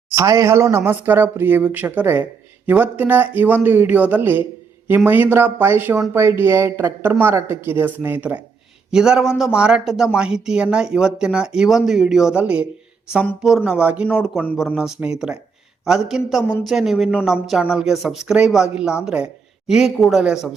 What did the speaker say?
Hi, hello, ನಮಸ್ಕಾರ ಪ್ರಿಯ ವೀಕ್ಷಕರೇ. ಇವತ್ತಿನ ಈ ಒಂದು ವಿಡಿಯೋದಲ್ಲಿ ಈ ಮಹೀಂದ್ರ 575 DI tractor ಮಾರಾಟಕ್ಕಿದೆ ಸ್ನೇಹಿತರೆ. ಇದರ ಒಂದು ಮಾರಾಟದ ಮಾಹಿತಿಯನ್ನು ಇವತ್ತಿನ ಈ ಒಂದು ವಿಡಿಯೋದಲ್ಲಿ ಸಂಪೂರ್ಣವಾಗಿ ನೋಡ್ಕೊಂಡು ಬರೋಣ ಸ್ನೇಹಿತರೆ. ಅದಕ್ಕಿಂತ ಮುಂಚೆ ನೀವಿನ್ನೂ ನಮ್ಮ ಚಾನಲ್ಗೆ ಸಬ್ಸ್ಕ್ರೈಬ್ ಆಗಿಲ್ಲ ಅಂದರೆ ಈ ಕೂಡಲೇ.